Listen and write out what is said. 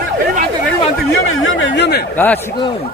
내리면 안 돼, 내리면 안 돼. 위험해, 위험해, 위험해. 나 지금.